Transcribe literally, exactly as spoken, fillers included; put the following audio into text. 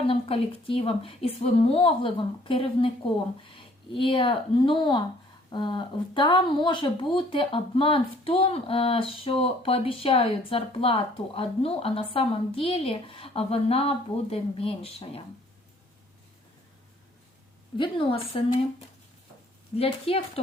Колективом і з вимогливим керівником. І, но е, там може бути обман в тому, е, що пообіцяють зарплату одну, а на самом деле вона буде меншая. Відносини. Для тих, хто